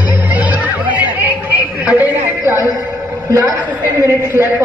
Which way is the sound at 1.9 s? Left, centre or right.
Right.